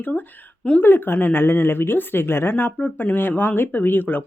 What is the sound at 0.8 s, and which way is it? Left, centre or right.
Speech, left.